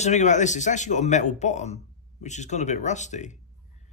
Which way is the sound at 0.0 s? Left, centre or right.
Left.